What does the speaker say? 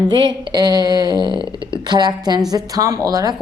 Kendi karakterinizi tam olarak.